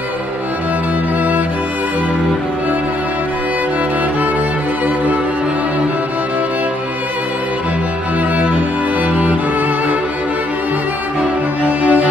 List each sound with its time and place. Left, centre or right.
4.8 s music: right
9.1 s music: right
11.6 s music: right